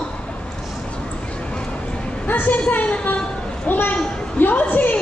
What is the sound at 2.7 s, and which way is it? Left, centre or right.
Speech, left.